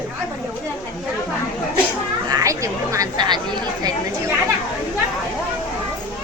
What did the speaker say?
काय तेवढी माणसं आलेलीच आहेत ना.